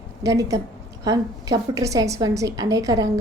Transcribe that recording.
గణితం, computer science వంటి అనేక రంగాలు.